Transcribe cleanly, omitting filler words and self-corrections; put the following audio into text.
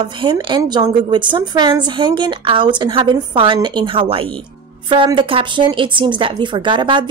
Of him and Jungkook with some friends hanging out and having fun in Hawaii. From the caption, it seems that V forgot about